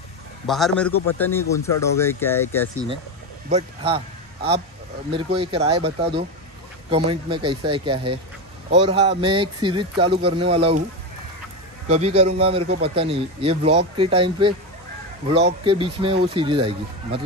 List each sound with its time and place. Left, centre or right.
0.5 s a man's voice: centre
3.4 s a man's voice: centre
5.1 s a man's voice: centre
11.9 s a man's voice: centre
15.6 s a man's voice: centre